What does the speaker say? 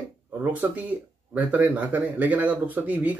रुखसती बेहतर है ना करें, लेकिन अगर रुखसती भी।